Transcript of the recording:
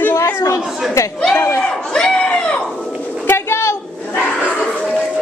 The last one? Okay, that way. Okay, go!